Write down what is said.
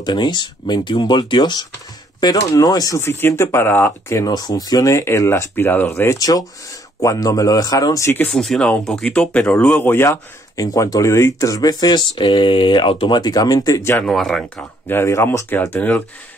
Tenéis 21 voltios, pero no es suficiente para que nos funcione el aspirador. De hecho, cuando me lo dejaron sí que funcionaba un poquito, pero luego ya, en cuanto le di tres veces, automáticamente ya no arranca. Ya digamos que al tener